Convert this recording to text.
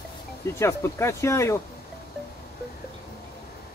Сейчас подкачаю.